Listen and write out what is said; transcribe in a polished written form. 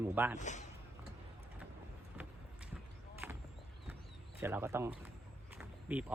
หมู่บ้าน เดี๋ยวเราก็ต้อง รีบ